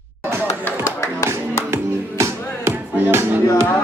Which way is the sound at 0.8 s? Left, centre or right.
Left.